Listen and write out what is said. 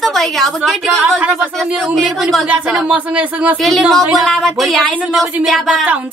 अब केटीको 18 वर्षको मेरो उमेर पनि पुगेको छैन, मसँग यससँग त्यसले नबोलामा त्यो आएन। मेरो बच्चा हुन्छ।